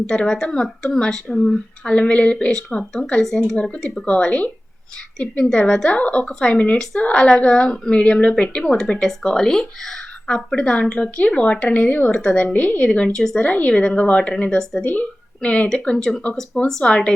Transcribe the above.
తర్వాత మొత్తం అల్లం వెల్లుల్లి పేస్ట్ మొత్తం కలిసేంత వరకు తిప్పుకోవాలి. తిప్పిన తర్వాత ఒక 5 మినిట్స్ అలాగా మీడియంలో పెట్టి మూత పెట్టేసుకోవాలి. అప్పుడు దాంట్లోకి వాటర్ అనేది ఊరుతుందండి. ఇదిగోండి చూసారా, ఈ విధంగా వాటర్ అనేది వస్తుంది. నేనైతే కొంచెం ఒక స్పూన్ సాల్ట్.